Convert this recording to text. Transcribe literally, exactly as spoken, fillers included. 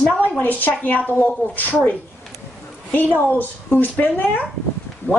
Smelling when he's checking out the local tree. He knows who's been there,